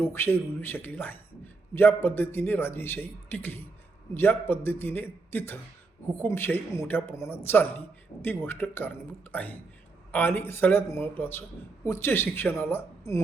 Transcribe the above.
लोकशाही रुजू शकली नाही. ज्या पद्धतीने राजेशाही टिकली, ज्या पद्धतीने तिथं हुकुमशाही मोठ्या प्रमाणात चालली, ती गोष्ट कारणीभूत आहे. आणि सगळ्यात महत्त्वाचं, उच्च शिक्षणाला.